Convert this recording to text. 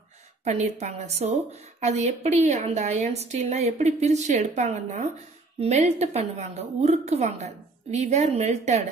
பண்ணியிருப்பாங்க. ஸோ அது எப்படி அந்த அயன் ஸ்டீல்னா எப்படி பிரித்து எடுப்பாங்கன்னா மெல்ட் பண்ணுவாங்க, உருக்குவாங்க. We were melted.